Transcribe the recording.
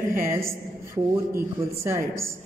Has four equal sides.